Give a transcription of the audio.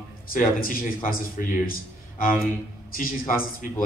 So yeah, I've been teaching these classes for years. Teaching these classes to people.